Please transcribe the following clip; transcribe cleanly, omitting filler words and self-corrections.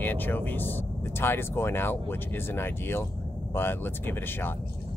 Anchovies. The tide is going out, which isn't ideal, but let's give it a shot.